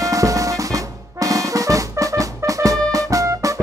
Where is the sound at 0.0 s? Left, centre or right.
Right.